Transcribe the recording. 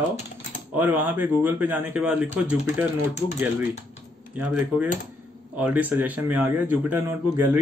और वहाँ पे गूगल पे जाने के बाद लिखो Jupiter notebook gallery. यहाँ पे देखोगे ऑलरेडी सजेशन में आ गया Jupiter notebook gallery.